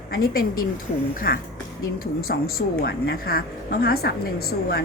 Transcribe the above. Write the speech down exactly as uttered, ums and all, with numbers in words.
อันนี้เป็นดินถุงค่ะ ดินถุงสองส่วนนะคะมะพร้าวสับหนึ่งส่วน